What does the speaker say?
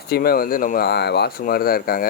காஸ்டியூமே வந்து நம்ம வாசு மாதிரி தான் இருக்காங்க.